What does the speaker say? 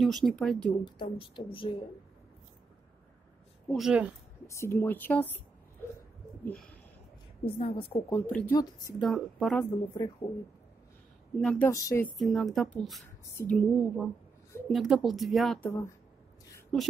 Уж не пойдем, потому что уже седьмой час. Не знаю, во сколько он придет. Всегда по-разному приходит. Иногда в 6, иногда 6:30, иногда 8:30. В общем,